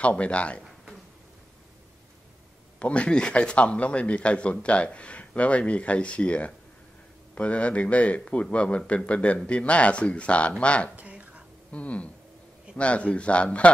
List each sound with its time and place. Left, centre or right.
0.0 s speech: left
2.8 s speech: centre
11.0 s a sound: right
11.7 s speech: left